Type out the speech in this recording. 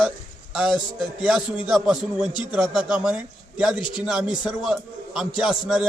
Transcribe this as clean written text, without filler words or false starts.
त्या सुविधापासून वंचित राहता कामा नये. त्या दृष्टीनं आम्ही सर्व आमच्या असणाऱ्या.